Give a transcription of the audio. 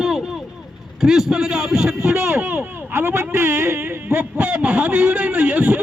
క్రీస్తులుగా అభిషక్తుడు. అలాంటి గొప్ప మహనీయుడైన యేసు.